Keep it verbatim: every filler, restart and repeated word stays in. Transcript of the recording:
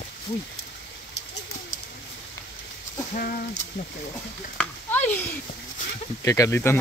Uy. Ah, no puedo. Ay. Que Carlita no.